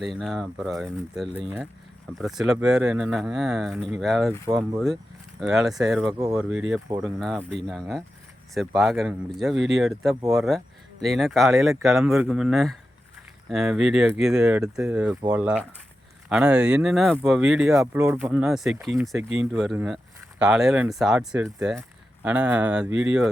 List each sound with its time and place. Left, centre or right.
0.0 s speech: centre
5.4 s speech: centre